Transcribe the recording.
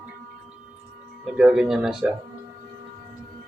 Nagaganyan na siya.